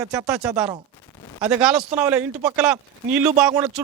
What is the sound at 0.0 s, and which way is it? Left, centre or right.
Speech, centre.